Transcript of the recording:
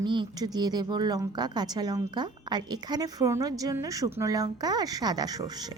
আমি একটু দিয়ে দেব লঙ্কা, কাঁচা লঙ্কা, আর এখানে ফোড়নের জন্য শুকনো লঙ্কা আর সাদা সর্ষে।